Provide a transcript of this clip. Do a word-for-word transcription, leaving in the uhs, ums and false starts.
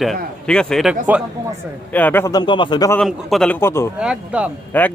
ঠিক আছে, এটা ক- বেচার দাম কম আছে। এ, বেচার দাম কম আছে। বেচার দাম কত তাহলে কত? একদম। এক।